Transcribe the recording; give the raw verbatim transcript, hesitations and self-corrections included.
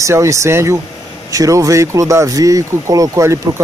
O incêndio, tirou o veículo da via e colocou ali para o